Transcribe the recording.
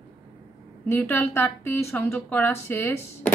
Neutral তারটি সংযোগ করা শেষ।